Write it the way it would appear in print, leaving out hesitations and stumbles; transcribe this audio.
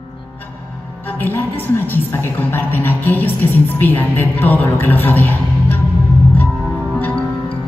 El arte es una chispa que comparten aquellos que se inspiran de todo lo que los rodea.